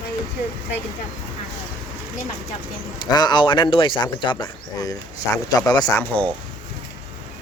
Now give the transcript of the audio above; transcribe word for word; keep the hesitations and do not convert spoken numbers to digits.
ไปชื่อไปกันจับอ่านี่มันจับเนี่ย เอาเอาอันนั้นด้วยสามกระจอบนะเออสามกระจอบแปลว่าสามห่อ